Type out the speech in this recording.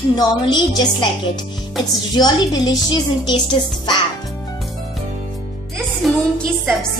Normally just like it. It's really delicious and taste is fab. This moong ki sabzi